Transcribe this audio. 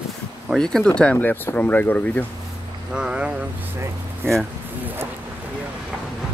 Oh, you can do time lapse from regular video. No, I don't. I'm just saying. Yeah. When you edit the video.